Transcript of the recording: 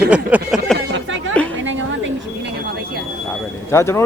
ဆိုက်ကားဘယ်နိုင်ငံမှသိမရှိဒီနိုင်ငံမှာပဲရှိရတယ် ဒါပဲလေ။ဒါကျွန်တော်